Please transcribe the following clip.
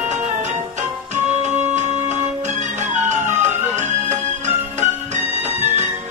(no speech)